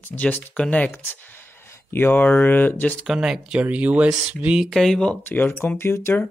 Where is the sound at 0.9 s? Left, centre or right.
Left.